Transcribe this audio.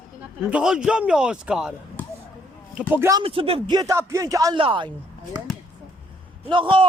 No to chodź do mnie, Oskar. To pogramy sobie w GTA 5 online. A ja nie chcę. No chodź.